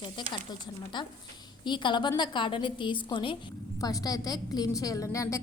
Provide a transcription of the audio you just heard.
అయితే కట్టొచ్చు అనమాట. ఈ కలబంద కాడని తీసుకొని ఫస్ట్ అయితే క్లీన్ చేయాలండి. అంటే.